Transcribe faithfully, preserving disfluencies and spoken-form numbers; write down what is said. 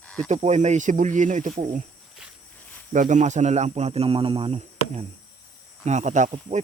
Ito po ay may sibulyino. Ito po oh. Gagamasan na lang po natin ng mano-mano. Yan. Nakakatakot po eh.